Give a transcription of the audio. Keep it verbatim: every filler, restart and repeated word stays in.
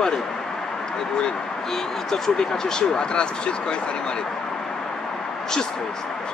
Ryba. To były ryby. I, I to człowieka cieszyło. A teraz wszystko jest, a nie ma ryb. Wszystko jest.